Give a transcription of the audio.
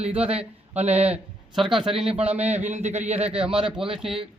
લીધો છે અને સરકારશ્રીને પણ અમે વિનંતી કરીએ છીએ કે અમારે પોલીસની.